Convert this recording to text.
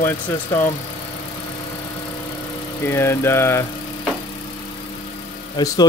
System, and I still